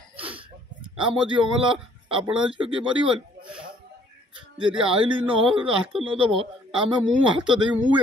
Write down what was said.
ଆମ ଝିଅ ମଲା, ଆପଣଙ୍କ ଝିଅ କିଏ ମରିବନି? ଯଦି ଆଇନ ନ ହାତ ନ ଦେବ, ଆମେ ମୁଁ ହାତ ଦେଇ ମୁଁ।